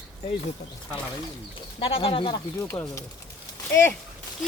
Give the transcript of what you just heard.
এই জুতাটা। দাঁড়া দাঁড়া দাঁড়া। ভিডিও করা যাবে। এ।